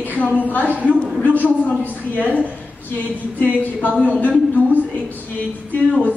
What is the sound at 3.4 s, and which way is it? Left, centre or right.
Speech, left.